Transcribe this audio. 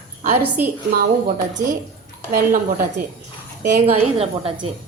அரிசி மாவும் போட்டாச்சு, வெல்லம் போட்டாச்சு, தேங்காயும் இதில் போட்டாச்சு.